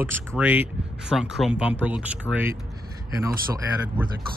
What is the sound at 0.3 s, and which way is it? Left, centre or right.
Speech, centre.